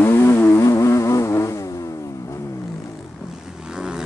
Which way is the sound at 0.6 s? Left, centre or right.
Left.